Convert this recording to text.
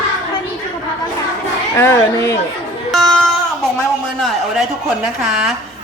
ให้มีสุขภาพร่างกาย เออ นี่ โบกไม้โบกมือหน่อย เอาได้ทุกคนนะคะ